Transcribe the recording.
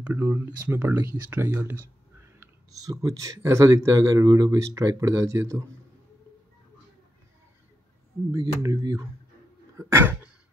इसमें पड़ रखी स्ट्राइक वाले। सो कुछ ऐसा दिखता है अगर वीडियो पे स्ट्राइक पड़ जाती है तो। Begin review.